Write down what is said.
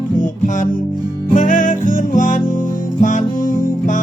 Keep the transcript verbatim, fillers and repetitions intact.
ผูกพัน แม้คืนวันฝันไป